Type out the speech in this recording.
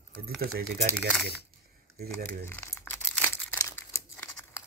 দিতেছে, এই যে গাড়ি গাড়ি গাড়ি, এই যে গাড়ি গাড়ি।